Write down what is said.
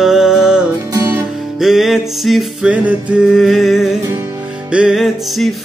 Έτσι φαίνεται, έτσι.